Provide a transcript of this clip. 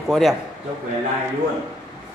Quá đẹp. Chốc về like luôn.